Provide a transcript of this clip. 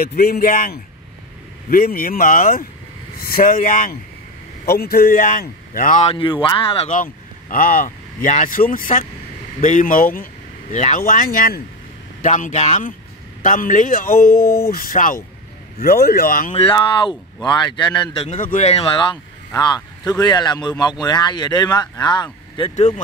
Viêm gan, viêm nhiễm mỡ, xơ gan, ung thư gan, rồi nhiều quá hả bà con. Và xuống sắc, bị mụn, lão hóa nhanh, trầm cảm, tâm lý u sầu, rối loạn lo. Rồi cho nên đừng có thức khuya nha bà con. Thức khuya là 11, 12 giờ đêm á, chứ trước.